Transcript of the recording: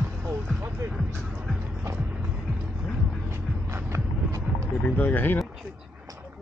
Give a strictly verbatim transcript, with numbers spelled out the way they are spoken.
Oh, Hm? Ik denk dat ik erheen. Чуть-чуть.